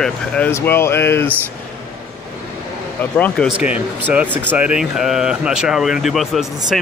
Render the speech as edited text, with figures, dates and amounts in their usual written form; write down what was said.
As well as a Broncos game, so that's exciting. I'm not sure how we're going to do both of those at the same